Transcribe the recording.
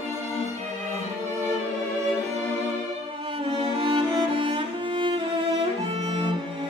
(no speech)